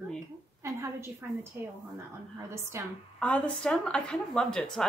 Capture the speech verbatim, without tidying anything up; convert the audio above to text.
For me. Okay. And how did you find the tail on that one, or the stem? Uh, the stem, I kind of loved it. So